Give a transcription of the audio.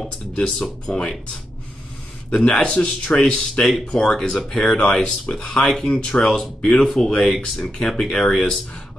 Disappoint. The Natchez Trace State Park is a paradise with hiking trails, beautiful lakes, and camping areas.